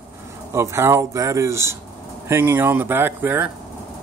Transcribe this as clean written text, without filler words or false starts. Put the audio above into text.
Of how that is hanging on the back there.